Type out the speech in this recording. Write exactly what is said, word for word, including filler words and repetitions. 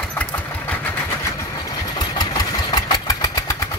(no speech)